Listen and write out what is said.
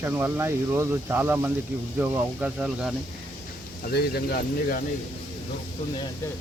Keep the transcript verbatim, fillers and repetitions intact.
వలన ఈరోజు చాలామందికి ఉద్యోగ అవకాశాలు కానీ, అదేవిధంగా అన్నీ కానీ దొరుకుతుంది అంటే.